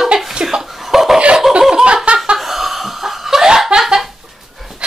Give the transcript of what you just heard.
My God.